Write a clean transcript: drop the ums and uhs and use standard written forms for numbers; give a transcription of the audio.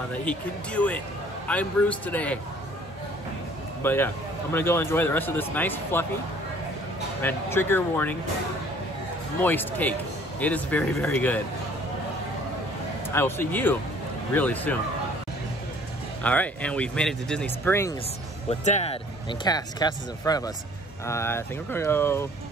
That he can do it. I'm Bruce today. But yeah, I'm gonna go enjoy the rest of this nice, fluffy, and trigger warning, moist cake. It is very, very good. I will see you really soon. All right, and we've made it to Disney Springs with Dad and Cass. Cass is in front of us. I think we're gonna go.